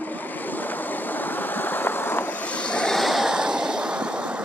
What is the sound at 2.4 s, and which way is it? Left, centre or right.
Vehicle, left.